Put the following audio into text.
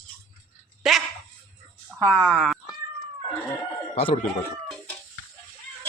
ദേ. ആ. പാത്രം എടുത്തു, പാത്രം.